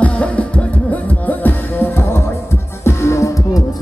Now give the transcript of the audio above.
เฮ้ยเฮ้ยเฮ้ยเฮ้ย หลวงปู่